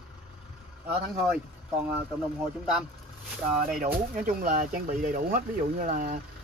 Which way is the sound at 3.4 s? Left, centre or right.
Right.